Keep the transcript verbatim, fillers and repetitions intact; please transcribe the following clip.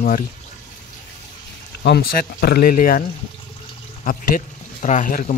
Januari. Omset perlelean update terakhir.